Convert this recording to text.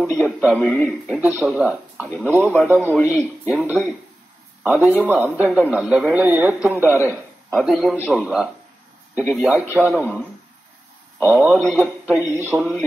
கூடிய தமிழ் என்று சொல்றார். அது என்னவோ வடமொழி என்று அதையும் அந்தண்ட நல்ல வேளை ஏத்துண்டாரே அதையும் சொல்றார். இதுக்கு வியாக்கியானம் ஆரியத்தை சொல்லி.